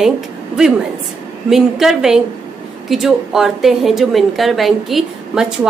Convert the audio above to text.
Bank womens. Minkar bank की जो औरतें हैं, जो मिनकर बैंक की मछुआरे।